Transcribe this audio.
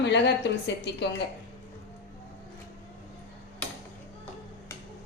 மிளகாத்தூள் சேர்த்திக்கோங்க.